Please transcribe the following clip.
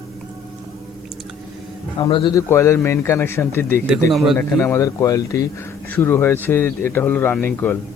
আমরা যদি কয়েলের মেইন কানেকশনটি দেখি, দেখুন, এখানে আমাদের কয়েলটি শুরু হয়েছে, এটা হলো রানিং কয়েল।